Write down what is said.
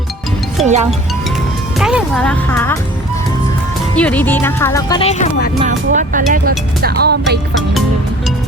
ถึงยัง ใกล้ถึงแล้วนะคะ อยู่ดีๆนะคะ เราก็ได้ทางลัดมาเพราะว่าตอนแรกเราจะอ้อมไปอีกฝั่งนึง